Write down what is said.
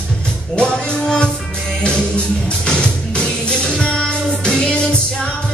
What do you want from me? The amount of been a time.